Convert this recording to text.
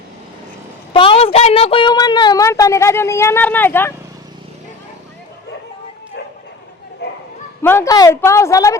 पाऊस काय नको येऊ म्हणताना काय ते येणार नाही का? मग काय पावसाला बी.